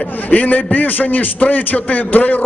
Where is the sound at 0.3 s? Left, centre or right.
Left.